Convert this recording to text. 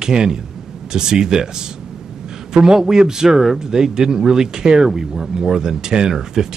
Canyon to see this. From what we observed, they didn't really care we weren't more than 10 or 15.